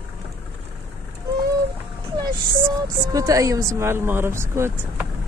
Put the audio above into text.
اسكت أيوب، نسمع المغرب، اسكت.